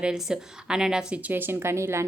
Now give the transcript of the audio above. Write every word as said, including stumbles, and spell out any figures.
Else on and off situation కానీ ఇలాంటి.